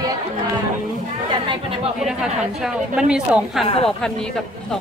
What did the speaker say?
นี่นะคะถั่งเช่า มันมีสองพันเขาบอกพันนี้กับสอง